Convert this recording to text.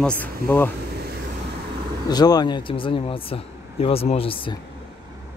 У нас было желание этим заниматься и возможности.